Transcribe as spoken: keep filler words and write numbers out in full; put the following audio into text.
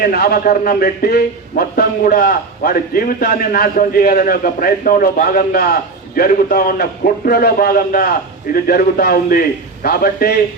నామకరణం పెట్టి మొత్తం కూడా వాడి జీవితాన్ని నాశనం చేయాలనే ఒక ప్రయత్నంలో భాగంగా జరుగుతా ఉన్న కుట్రలో భాగంగా ఇది జరుగుతా ఉంది. కాబట్టి.